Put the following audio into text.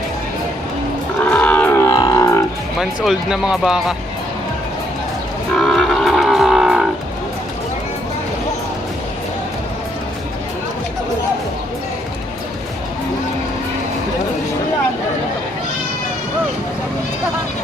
Months old na mga baka.